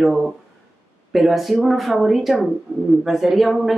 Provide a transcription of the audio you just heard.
Pero así uno favorito, me parecería uno.